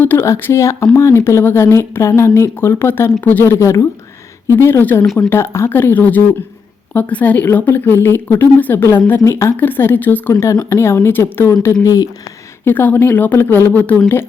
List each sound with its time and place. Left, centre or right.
0.2 s speech: left
10.5 s speech: left